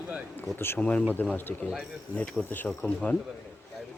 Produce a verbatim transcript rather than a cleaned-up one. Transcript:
কত সময়ের মধ্যে মাছটিকে নেট করতে সক্ষম হন।